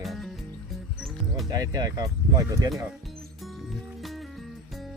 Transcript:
ว่าใจแท้ครับ100%ครับ